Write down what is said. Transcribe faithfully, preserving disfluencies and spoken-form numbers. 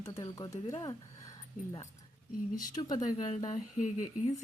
ಅಂತ ತಿಳ್ಕೊತಿದ್ದೀರಾ? ಇಲ್ಲ, ಇವಿಷ್ಟು ಪದಗಳನ್ನ ಹೇಗೆ ಈಸಿ.